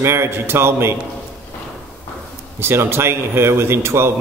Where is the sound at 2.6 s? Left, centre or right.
Right.